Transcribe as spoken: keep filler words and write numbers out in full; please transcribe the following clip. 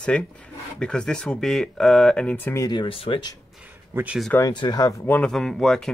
See, because this will be uh, an intermediary switch, which is going to have one of them working.